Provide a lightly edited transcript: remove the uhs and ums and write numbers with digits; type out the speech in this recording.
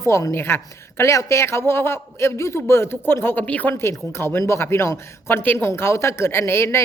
ฟ้องเนี่ยค่ะ ก็แล้วแต่เขา เพราะว่ายูทูบเบอร์ทุกคนเขาก็มีคอนเทนต์ของเขาแม่นบ่ค่ะพี่น้อง คอนเทนต์ของเขา ถ้าเกิดอันไหนใน